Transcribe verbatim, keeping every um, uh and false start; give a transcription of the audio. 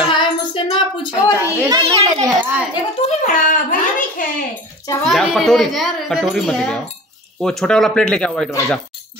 है मुझसे ना पूछो। देखो तू भी बड़ा भैया नहीं है। जाओ कटोरी कटोरी मत ले आओ, वो छोटा वाला प्लेट लेके आओ, व्हाइट वाला, जाओ।